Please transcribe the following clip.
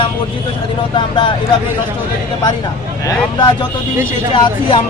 অর্জিত স্বাধীনতা আমরা এভাবে নষ্ট হতে দিতে পারি না। আমরা যতদিন বেঁচে আছি।